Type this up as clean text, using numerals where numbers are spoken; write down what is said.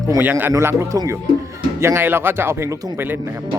ผมยังอนุรักษ์ลูกทุ่งอยู่ ยังไงเราก็จะเอาเพลงลูกทุ่งไปเล่นนะครับ